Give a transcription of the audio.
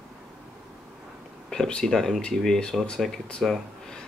Pepsi.mtv. So it looks like it's.